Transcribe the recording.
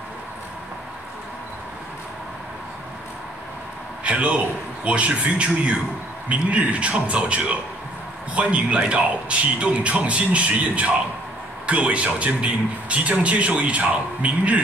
Hello，我是 Future You，明日创造者，欢迎来到启动创新实验场。各位小尖兵即将接受一场明日。